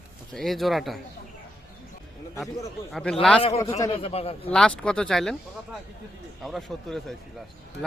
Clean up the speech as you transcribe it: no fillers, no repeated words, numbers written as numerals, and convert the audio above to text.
আচ্ছা, এই জোড়াটা আপনি লাস্ট কত চাইলেন? লাস্ট কত চাইলেন? আমরা 70-এ চাইছি লাস্ট।